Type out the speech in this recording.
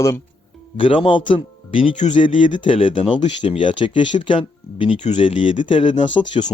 Gram altın 1257 TL'den alış işlemi gerçekleşirken 1257 TL'den satışa.